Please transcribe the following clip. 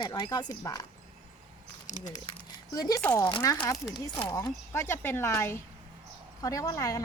890 บาท นี่เลยผืนที่สองนะคะ ผืนที่สองก็จะเป็นลาย เขาเรียกว่าลายอะไร